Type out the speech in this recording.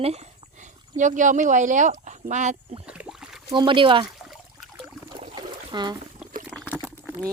ยกยอไม่ไหวแล้ว มางมมาดีกว่า